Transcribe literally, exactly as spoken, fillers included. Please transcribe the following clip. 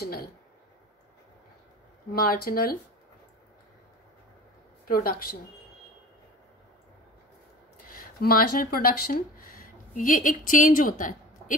Marginal production, marginal production ये एक change होता है। एक।